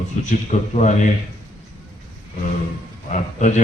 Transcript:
सूचित करतो आणि आत्ता जे.